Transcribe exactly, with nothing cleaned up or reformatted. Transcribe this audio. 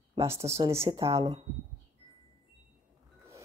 Basta solicitá-lo.